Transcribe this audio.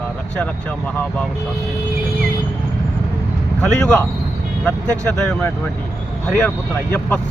రక్ష రక్ష మహాభావ శాస్త్రి. కలియుగ ప్రత్యక్ష దైవమైనటువంటి హరిహరపుత్ర అయ్యప్ప.